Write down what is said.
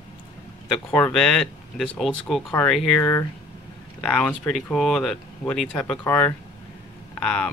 The Corvette, this old school car right here. That one's pretty cool, the Woody type of car.